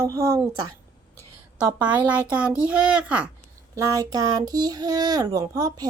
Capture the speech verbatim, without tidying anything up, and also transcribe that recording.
ห้องจ้ะ ต่อไปรายการที่ห้าค่ะ รายการที่ห้าหลวงพ่อแพ